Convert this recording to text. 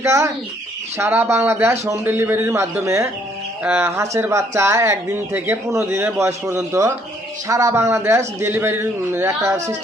সারা Bangladesh home ডেলিভারির মাধ্যমে হাঁসের বাচ্চা একদিন থেকে 15 দিনের বয়স পর্যন্ত সারা বাংলাদেশ ডেলিভারির একটা সিস্টেম।